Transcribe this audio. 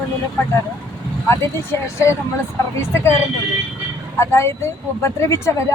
നിലപെട്ടത്. അതിന് ശേഷമേ നമ്മൾ സർവീസ് കയറുന്നുള്ളൂ. അതായത് ഉപദ്രവിച്ചവരെ.